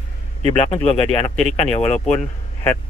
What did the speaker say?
Di belakang juga nggak dianaktirikan ya, walaupun head.